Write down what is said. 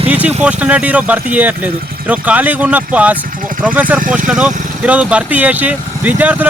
Teaching post అనేది ఈరోజు భర్తీ చేయట్లేదు. ఈరోజు ఖాళీగా ఉన్న ప్రొఫెసర్ పోస్టులను ఈరోజు భర్తీ చేసి విద్యార్థుల.